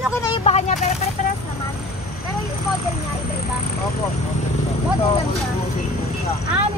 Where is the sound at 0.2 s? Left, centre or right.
Centre.